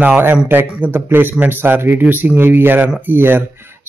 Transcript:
Now MTech, the placements are reducing year on year.